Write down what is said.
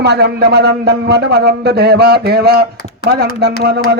మదంద మదందన్వను మదంద దేవా దేవా మదందన్వను.